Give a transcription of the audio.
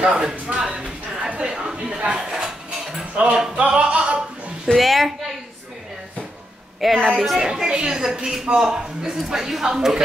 And I put it in the back there. Oh. There? You gotta use a spoon. Yeah, nobody's there. Take pictures of people. This is what you helped me.